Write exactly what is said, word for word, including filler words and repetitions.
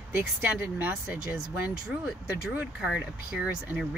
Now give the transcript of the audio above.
The extended message is when Druid, the Druid card appears in a